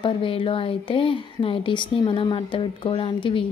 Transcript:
వేలో అయితే నైటీస్ని మనం మడత పెట్టుకోవడానికి.